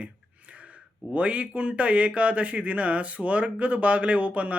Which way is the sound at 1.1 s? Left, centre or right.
Right.